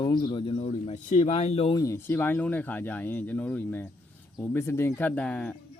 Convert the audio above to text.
လုံးဆိုတော့ကျွန်တော်တို့ဒီမှာရှေ့ပိုင်းလုံးရင်ရှေ့ပိုင်းလုံးတဲ့ခါကျရင်ကျွန်တော်တို့ဒီမှာဟိုပစ္စတင်ခတ်တန်။